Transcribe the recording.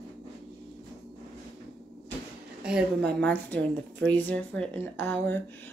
I had to put my monster in the freezer for an hour.